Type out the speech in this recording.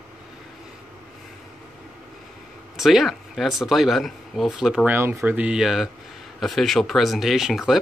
So yeah, that's the play button. We'll flip around for the official presentation clip.